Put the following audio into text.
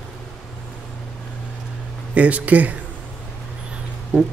Es que un